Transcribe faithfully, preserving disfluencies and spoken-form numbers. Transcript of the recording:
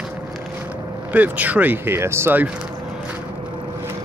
Bit of tree here, so.